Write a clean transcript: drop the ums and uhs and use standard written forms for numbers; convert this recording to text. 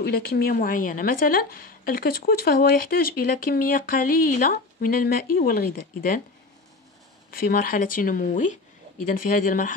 إلى كمية معينة. مثلا الكتكوت فهو يحتاج إلى كمية قليلة من الماء والغذاء. إذن في مرحلة نموه، إذن في هذه المرحلة.